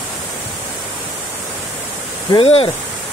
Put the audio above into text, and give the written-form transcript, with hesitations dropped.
Федор!